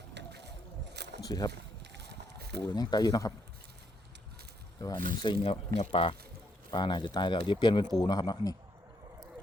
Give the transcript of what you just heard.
สิครับ ปูยังไตอยู่เนาะครับ แต่ว่าอันนี้ใส่เงี้ยปลา ปลาน่าจะตายแล้วเดี๋ยวเปลี่ยนเป็นปูเนาะครับเนาะนี่